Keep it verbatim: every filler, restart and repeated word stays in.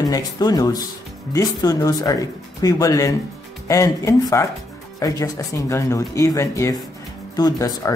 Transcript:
Connects two nodes. These two nodes are equivalent and in fact are just a single node even if two dots are.